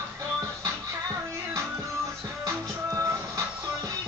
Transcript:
Wanna see how you lose control. So leave.